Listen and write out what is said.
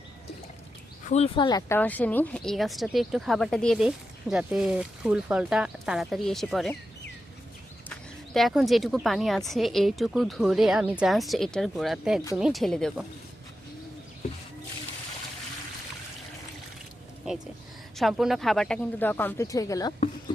ফুল ফল একটাও আসেনি। এই গাছটাতে একটু খাবারটা দিয়ে দিই যাতে ফুল ফলটা তাড়াতাড়ি এসে পড়ে। তো এখন যেটুকু পানি আছে এইটুকু ধরে আমি জাস্ট এটার গোড়াতে একদমই ঢেলে দেব। এই যে সম্পূর্ণ খাবারটা কিন্তু দেওয়া কমপ্লিট হয়ে গেল।